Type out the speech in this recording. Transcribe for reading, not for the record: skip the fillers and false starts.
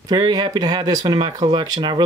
Very happy to have this one in my collection. I really